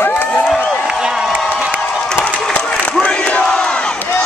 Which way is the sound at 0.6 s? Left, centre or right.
Centre.